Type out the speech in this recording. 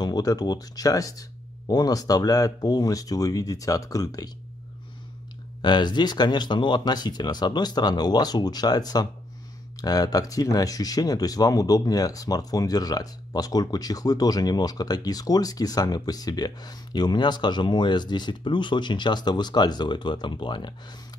Вот эту вот часть он оставляет полностью, вы видите, открытой. Здесь, конечно, ну, относительно. С одной стороны, у вас улучшается тактильное ощущение, то есть вам удобнее смартфон держать, поскольку чехлы тоже немножко такие скользкие сами по себе. И у меня, скажем, мой S10 Plus очень часто выскальзывает в этом плане.